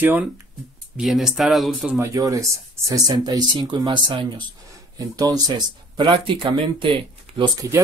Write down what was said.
Bienestar Adultos Mayores, 65 y más años. Entonces, prácticamente los que ya